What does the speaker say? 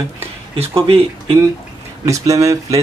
इसको भी in display में फ्लैश।